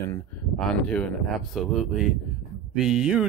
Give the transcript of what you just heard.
Onto an absolutely beautiful.